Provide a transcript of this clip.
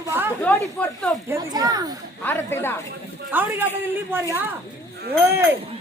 ஜோடி பொருத்தம். ஆறத்துக்கு தான். அவனுக்கு அப்புறம் நீ போறியா? ஏய்.